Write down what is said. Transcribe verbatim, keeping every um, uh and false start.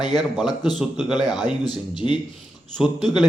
ஆணையர் வழக்கு சொத்துக்களை ஆய்வு செஞ்சு சொத்துக்களை.